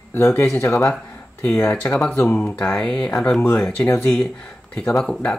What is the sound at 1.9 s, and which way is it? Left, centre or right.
Speech, centre.